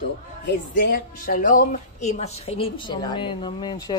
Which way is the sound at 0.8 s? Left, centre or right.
Left.